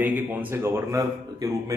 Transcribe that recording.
के कौन से गवर्नर के रूप में।